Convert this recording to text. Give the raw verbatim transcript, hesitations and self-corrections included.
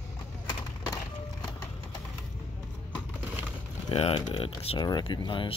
Yeah, I did, because I recognized.